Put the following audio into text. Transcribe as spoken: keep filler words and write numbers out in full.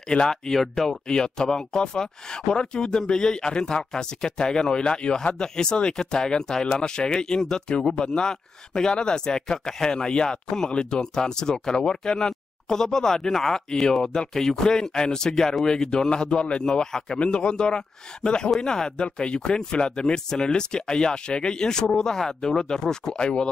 Ilaa iyo dhowr iyo toban qof. Wararkii u dambeeyey arrinta halkaasi ka taagan oo ilaa iyo hadda xiisaday ka taagan tahay, lana sheegay in dadkii ugu badnaa magaaladaasi ay ka qaxeen, ayaad ku maqli doontaan sidoo kale warkeennan. Qodobada dhinaca iyo dalka Ukraine aynu si gaar u eegi doonno hadduu Allaydmo waxaa ka mid noqon doona madaxweynaha dalka Ukraine Volodymyr Zelensky ayaa sheegay in shuruudaha dowladda Ruushku ay wada.